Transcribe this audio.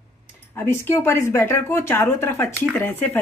अब इसके ऊपर इस बैटर को चारों तरफ अच्छी तरह से।